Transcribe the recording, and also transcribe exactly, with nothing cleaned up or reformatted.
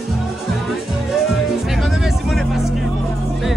Secondo me Simone fa schifo. Sì.